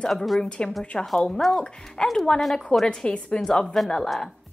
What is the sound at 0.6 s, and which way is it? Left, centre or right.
A woman's voice, left.